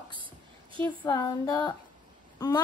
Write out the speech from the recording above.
She found a